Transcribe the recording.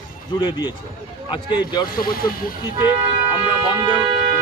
জুড়ে দিয়েছে। আজকে এই 150 বছর পূর্তিতে আমরা বন্দে।